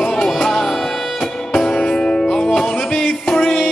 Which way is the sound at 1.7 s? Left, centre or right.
Left.